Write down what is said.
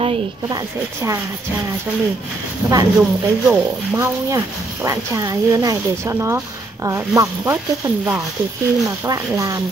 Đây, các bạn sẽ chà chà cho mình. Các bạn dùng cái rổ mau nha. Các bạn chà như thế này để cho nó mỏng bớt cái phần vỏ, thì khi mà các bạn làm.